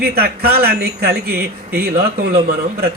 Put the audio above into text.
జీవిత కాలాన్ని కలిగి ఈ లోకంలో మనం.